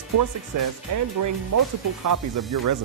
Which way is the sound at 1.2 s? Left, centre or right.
Right.